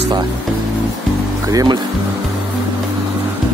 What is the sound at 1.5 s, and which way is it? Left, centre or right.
Speech, centre.